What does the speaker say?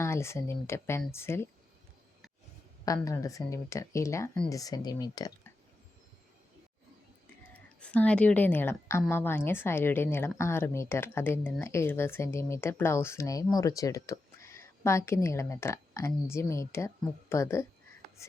4 centimetre, pencil 12 centimetre, ഇല 5 centimetre. സാരിയുടെ നീളം. അമ്മ വാങ്ങിയ സാരിയുടെ നീളം 6 മീറ്റർ. അതിൽ നിന്ന് 70 സെൻറ്റിമീറ്റർ ബ്ലൗസിനായി മുറിച്ചെടുത്തു. ബാക്കി നീളം എത്ര? 5 മീറ്റർ 30.